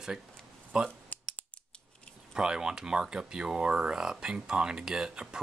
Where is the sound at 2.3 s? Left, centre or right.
Centre.